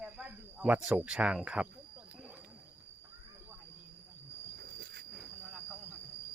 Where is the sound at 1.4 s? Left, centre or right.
Centre.